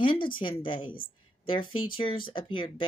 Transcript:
10 to 10 days, their features appeared